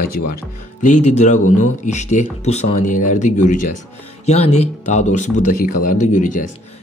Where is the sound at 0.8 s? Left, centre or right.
Left.